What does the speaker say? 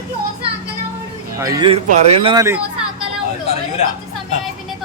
അയ്യോ, ഇത് പറയണ്ടെന്നാലേ. പറയൂല.